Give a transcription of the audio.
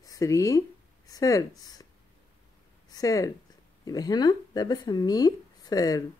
3 thirds، third. يبقى هنا ده بسميه third.